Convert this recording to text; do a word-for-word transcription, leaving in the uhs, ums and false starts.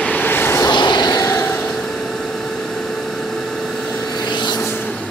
(no speech)